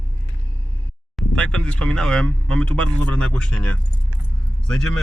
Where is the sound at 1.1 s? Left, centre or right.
Centre.